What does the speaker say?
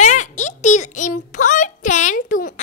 It is important to